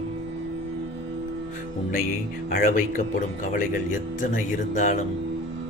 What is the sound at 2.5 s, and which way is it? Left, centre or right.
Speech, left.